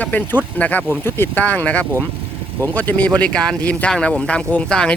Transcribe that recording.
ก็เป็นชุดนะครับผมชุดติดตั้งนะครับผมก็จะมีบริการทีมช่างนะผมทำโครงสร้างให้